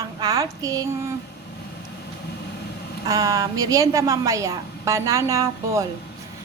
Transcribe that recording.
Ang aking merienda mamaya, banana ball.